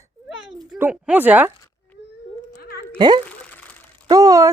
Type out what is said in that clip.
તું શું છે આ? હે તો?